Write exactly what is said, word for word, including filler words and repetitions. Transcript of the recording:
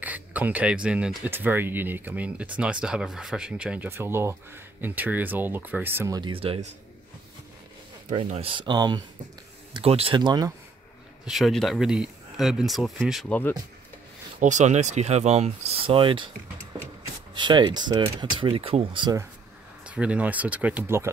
Concaves in, and it's very unique. I mean, it's nice to have a refreshing change. I feel all interiors all look very similar these days. Very nice. Um, the gorgeous headliner. I showed you that really urban sort of finish. Love it. Also, I noticed you have um side shades, so that's really cool. So it's really nice. So it's great to block out.